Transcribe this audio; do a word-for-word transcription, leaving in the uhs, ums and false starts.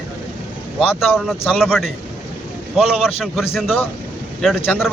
వాతావరణం చల్లబడి పూల వర్షం కురిసిందో నేడు చంద్రబాబు.